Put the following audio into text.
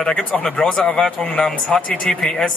Da gibt es auch eine Browser-Erweiterung namens HTTPS.